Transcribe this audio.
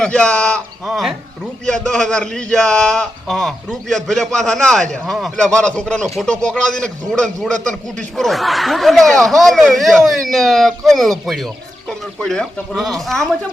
જા. રૂપિયા 10,000 લઈ જા. રૂપિયા ભલે પાછા ના આલ્યા. એટલે મારા છોકરાનો ફોટો પકડાવી ને ધોડે ને ધોડે તને કૂટીશ પરો. એટલે હામે વેવાઈને કમળ પડ્યો. કમળ પડ્યો એમ. આમ ચમ?